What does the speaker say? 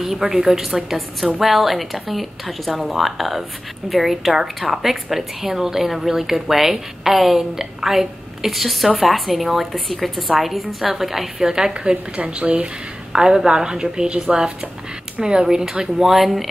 Leigh Bardugo just like does it so well, and it definitely touches on a lot of very dark topics, but it's handled in a really good way. And it's just so fascinating, all like the secret societies and stuff. Like I feel like I could potentially, I have about 100 pages left. Maybe I'll read until like 1.